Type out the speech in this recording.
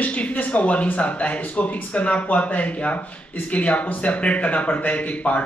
Stiffness का warnings आता है, इसको फिक्स करना आपको आता है क्या? इसके लिए आपको सेपरेट करना पड़ता है एक एक पार्ट।